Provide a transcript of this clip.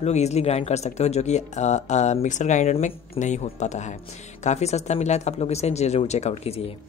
लोग easily grind कर सकते हो, जो कि मिक्सर ग्राइंडर में नहीं हो पाता है। काफ़ी सस्ता मिला है, तो आप लोग इसे ज़रूर चेकआउट कीजिए।